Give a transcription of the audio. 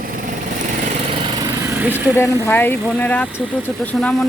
Student ভাই বোনেরা, ছোটো ছোটো সোনামণি।